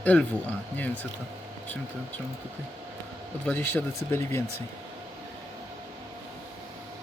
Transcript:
LWA. Nie wiem co to, czym to, czemu tutaj o 20 dB więcej.